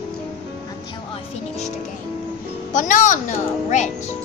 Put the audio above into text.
Until I finish the game. Banana red.